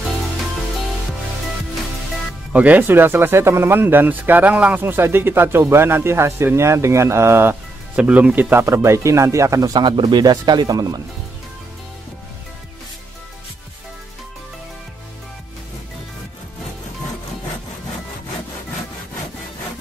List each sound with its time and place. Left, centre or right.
2.5 s speech: centre
7.9 s speech: centre; by 9.7 s right
9.7 s speech: right